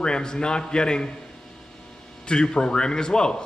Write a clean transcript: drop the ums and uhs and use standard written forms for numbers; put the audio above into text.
Programs not getting to do programming as well.